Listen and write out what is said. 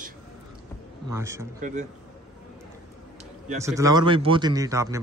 माशाअल्लाह। कर दे। अच्छा दिलावर भाई बहुत ही नीट आपने।